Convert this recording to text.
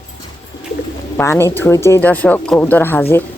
পানি থুইতেই দর্শক কবুতর হাজির।